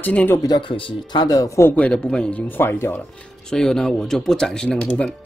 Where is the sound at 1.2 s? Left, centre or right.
Left.